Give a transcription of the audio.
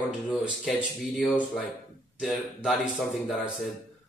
Want to do sketch videos, like that is something that I said.